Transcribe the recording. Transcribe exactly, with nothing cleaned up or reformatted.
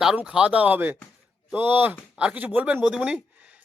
দারুণ খাওয়া দাওয়া হবে। তো আর কিছু বলবেন বৌদিমণি?